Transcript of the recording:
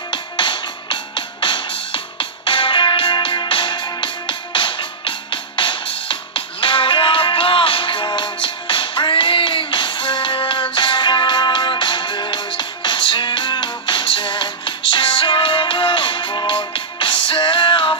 Load up on guns, bring your friends, it's fun to lose, to pretend she's overboard, self.